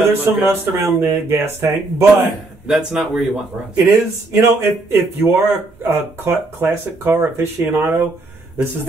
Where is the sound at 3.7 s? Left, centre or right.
Right.